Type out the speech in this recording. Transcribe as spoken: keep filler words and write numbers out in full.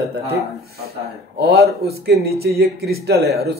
जाता है, ठीक हाँ पता है। और उसके नीचे ये क्रिस्टल है और उस।